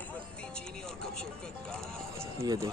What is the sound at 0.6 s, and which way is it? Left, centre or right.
Music, centre.